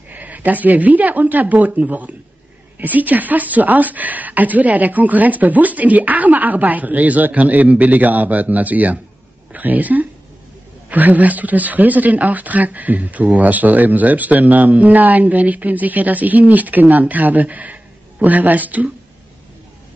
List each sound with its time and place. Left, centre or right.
0.1 s speech: right